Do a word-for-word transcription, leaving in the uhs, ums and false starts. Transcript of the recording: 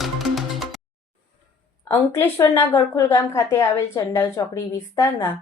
અંકલેશ્વરના ગડખોલ ગામ ખાતે આવેલ ચંડાલ ચોકડી વિસ્તારના.